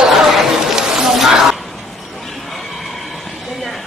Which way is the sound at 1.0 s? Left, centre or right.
Centre.